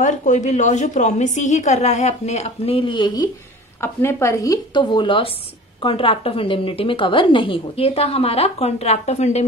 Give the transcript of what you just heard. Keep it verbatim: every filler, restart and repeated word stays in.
और कोई भी लॉस जो प्रॉमिसी ही कर रहा है अपने अपने लिए ही, अपने पर ही, तो वो loss contract of indemnity में कवर नहीं होता। ये था हमारा contract of indemnity.